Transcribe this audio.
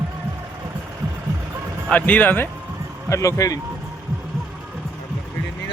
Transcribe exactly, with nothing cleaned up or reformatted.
આજ નીરા ને આટલો ખેડી.